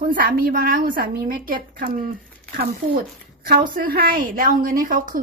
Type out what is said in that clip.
คุณสามีบางครั้งคุณสามีไม่ get คำพูด เขาซื้อให้แล้วเอาเงินให้เขาคืน